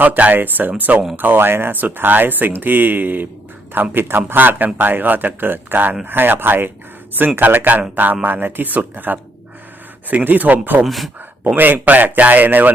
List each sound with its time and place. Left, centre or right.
0.0 s speech: right
10.8 s speech: centre
11.4 s speech: right